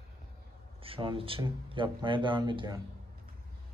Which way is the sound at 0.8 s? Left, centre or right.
Right.